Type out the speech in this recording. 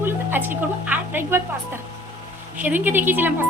বলুন তো? আজকে করবো আর একবার পাস্তা। সেদিনকে দেখিয়েছিলাম।